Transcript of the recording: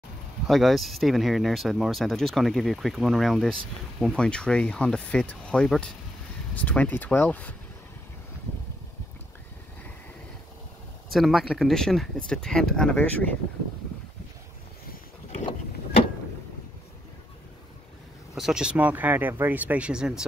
Hi guys, Stephen here in Airside Motor Centre. Just going to give you a quick run around this 1.3 Honda Fit Hybrid. It's 2012. It's in immaculate condition. It's the 10th anniversary. For such a small car, they have very spacious inside.